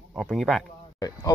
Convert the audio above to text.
I'll bring you back.